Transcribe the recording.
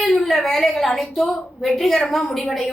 உள்ள வேலைகள் அனைத்தும் வெற்றிகரமாக முடிவடையும்.